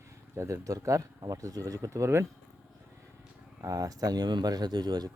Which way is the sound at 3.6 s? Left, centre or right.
Right.